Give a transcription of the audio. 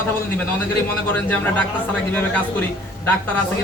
কথা বলে নেবেন। অনেকেরই মনে করেন যে আমরা ডাক্তার ছাড়া কিভাবে কাজ করি, ডাক্তার আছে।